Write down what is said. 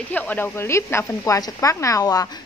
Giới thiệu ở đầu clip là phần quà cho các bác nào.